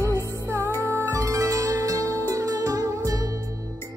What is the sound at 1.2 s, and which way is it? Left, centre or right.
Music, right.